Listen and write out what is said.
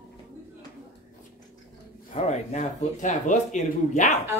All right, now time for us to interview y'all.